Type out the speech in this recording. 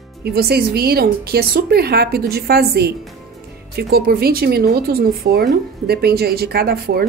E vocês viram que é super rápido de fazer. Ficou por 20 minutos no forno, depende aí de cada forno.